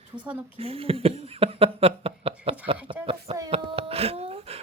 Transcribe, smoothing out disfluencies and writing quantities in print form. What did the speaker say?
조사 놓긴 했는데 제가 잘 잘랐어요.